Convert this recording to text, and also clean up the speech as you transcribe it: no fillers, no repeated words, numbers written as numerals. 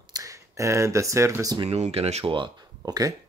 And the service menu gonna show up, okay?